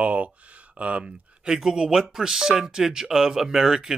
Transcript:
Hey Google, what percentage of Americans